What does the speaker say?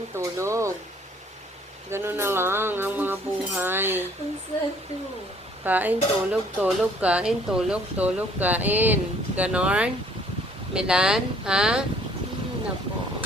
Tulog. Ganun na lang ang mga buhay. Ang swerte mo. Kain, tulog, tulog, kain, tulog, tulog, kain. Ganon? Milan, ha? Nako.